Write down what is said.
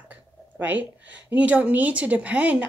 right? And you don't need to depend